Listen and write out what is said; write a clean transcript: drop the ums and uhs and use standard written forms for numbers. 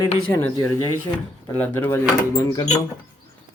લીધી છે ને અત્યારે જાય છે. પહેલાં દરવાજો બંધ કરી દઉં.